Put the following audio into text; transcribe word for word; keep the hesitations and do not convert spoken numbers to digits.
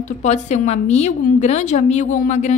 Pode ser um amigo, um grande amigo ou uma grande